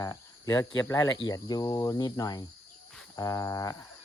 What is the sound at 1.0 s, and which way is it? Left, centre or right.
Speech, left.